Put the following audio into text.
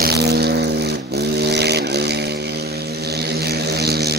(no speech)